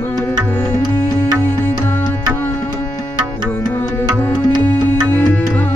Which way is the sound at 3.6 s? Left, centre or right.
Left.